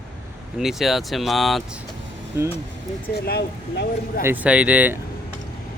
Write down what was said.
নিচে আছে মাছ। নিচে লাউ, লাউয়ের মুড়া। এই সাইডে।